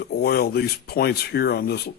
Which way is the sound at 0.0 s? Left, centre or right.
Left.